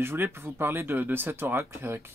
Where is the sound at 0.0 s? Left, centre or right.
Right.